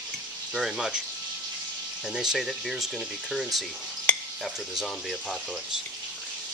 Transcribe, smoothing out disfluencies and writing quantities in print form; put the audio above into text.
Very much. And they say that beer's going to be currency after the zombie apocalypse.